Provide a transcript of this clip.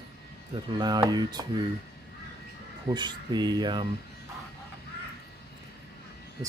that allow you to push the